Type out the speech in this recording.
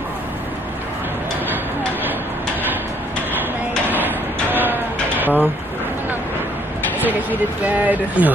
It's like a heated bed.